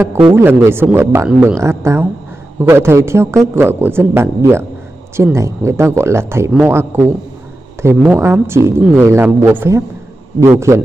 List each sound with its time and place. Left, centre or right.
0.3 s speech: centre